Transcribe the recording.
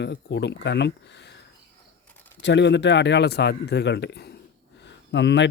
കൂടും. കാരണം ചളി വന്നിട്ട് അടയാള സാധ്യതകളുണ്ട്. നന്നായിട്ട്.